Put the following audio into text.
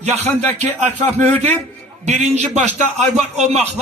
Yaxındakı ətraf mühiti birinci başda arvad olmaqla.